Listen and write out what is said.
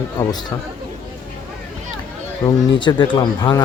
অবস্থা। এবং নিচে দেখলাম ভাঙা।